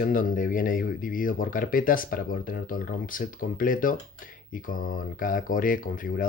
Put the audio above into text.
Donde viene dividido por carpetas para poder tener todo el ROM set completo y con cada core configurado.